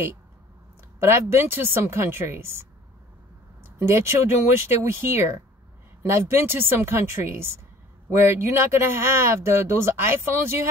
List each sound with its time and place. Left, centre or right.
0.9 s speech: right
3.6 s speech: right